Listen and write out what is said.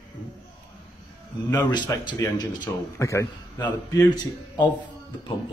No respect to the engine at all. Okay. Now the beauty of the pump